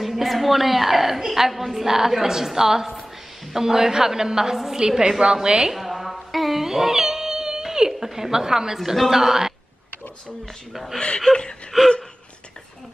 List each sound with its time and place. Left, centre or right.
0.0 s a woman's voice: centre
5.7 s music: centre
8.7 s a woman's voice: centre
10.7 s a woman's voice: centre
11.0 s speech: left
11.7 s a woman's voice: centre